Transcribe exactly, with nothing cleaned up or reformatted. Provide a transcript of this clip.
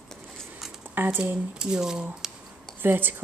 Add in your vertical.